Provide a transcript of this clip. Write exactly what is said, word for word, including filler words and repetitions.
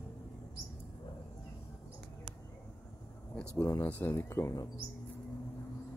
Let's put on that side the crown up.